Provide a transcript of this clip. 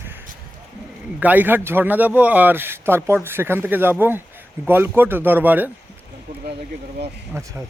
গাইঘাট ঝর্ণা যাব, আর তারপর সেখান থেকে যাব গলকোট দরবারে। আচ্ছা।